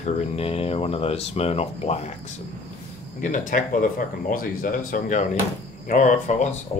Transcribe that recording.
In there, one of those Smirnoff Blacks. And I'm getting attacked by the fucking mozzies though, so I'm going in. Alright, fellas, I